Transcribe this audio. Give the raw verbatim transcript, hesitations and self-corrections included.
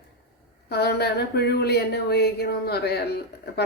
അതുകൊണ്ടാണ് പിഴുപുളി തന്നെ ഉപയോഗിക്കണമെന്ന് പറയാ.